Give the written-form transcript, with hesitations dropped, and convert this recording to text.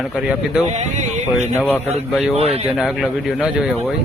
જાણકારી આપી દઉં. કોઈ નવા ખેડૂત ભાઈઓ હોય જેને આગલા વિડીયો ન જોયો હોય.